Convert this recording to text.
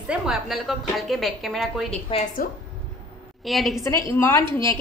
মই আপোনালোকক ভালকৈ বেক কেমেৰা কৰি দেখুৱাই আছোঁ। এয়া দেখিছেনে, ইমান ধুনীয়াকৈ।